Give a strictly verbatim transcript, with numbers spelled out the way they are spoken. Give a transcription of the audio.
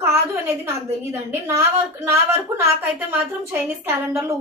కాదు అనేది నాకు తెలియదండి. నా వరకు నా వరకు నాకైతే మాత్రం చైనీస్ క్యాలెండర్లో.